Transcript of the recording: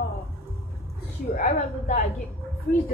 Shoot, I'd rather die get freeze.